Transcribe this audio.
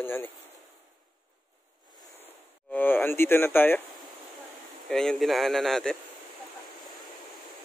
Yan eh. So, andito na tayo. Yan yung dinaanan natin.